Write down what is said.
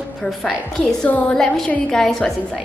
Perfect. Okay, so let me show you guys what's inside.